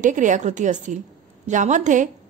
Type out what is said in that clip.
क्रियाकृती असतील, ज्यामध्ये.